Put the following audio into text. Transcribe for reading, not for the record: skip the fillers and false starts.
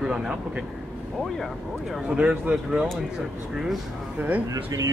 Screw it on now? Okay. Oh yeah, oh yeah. So there's the drill and some screws. Okay. You're just going to